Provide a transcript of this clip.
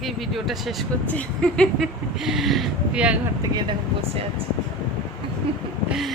এই ভিডিওটা শেষ করছি। প্রিয়া ঘর থেকে দেখো বসে আছে।